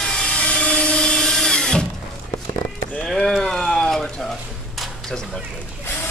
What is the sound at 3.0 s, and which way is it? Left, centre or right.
Speech, centre.